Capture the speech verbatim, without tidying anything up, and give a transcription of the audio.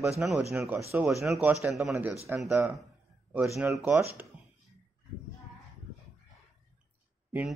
Percent on original cost. So original cost ఎంతో మనకు తెలుసు. ఎంత? Original cost.